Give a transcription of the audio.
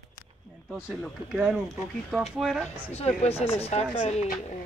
Entonces los que quedan un poquito afuera, si Eso después se le saca el.